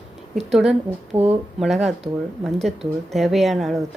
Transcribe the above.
இத்துடன் உப்பு, மிளகாத்தூள், மஞ்சத்தூள் தேவையான அளவு.